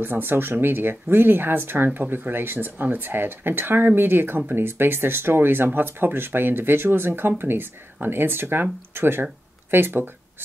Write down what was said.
On social media really has turned public relations on its head. Entire media companies base their stories on what's published by individuals and companies on Instagram, Twitter, Facebook,